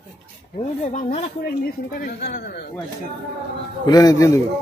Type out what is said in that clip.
খুলে নিয়ে দিয়ে দেবো।